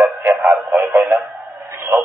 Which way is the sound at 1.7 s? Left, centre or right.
Right.